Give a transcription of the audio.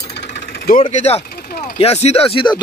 दौड़ के जा, यहाँ सीधा सीधा।